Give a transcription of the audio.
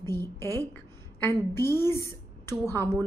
The egg, and these two hormonal